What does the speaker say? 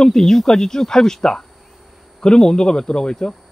때 이후까지 쭉 팔고 싶다. 그러면 온도가 몇 도라고 했죠?